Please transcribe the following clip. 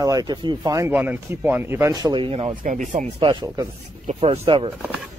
Like, if you find one and keep one, eventually, you know, it's going to be something special because it's the first ever.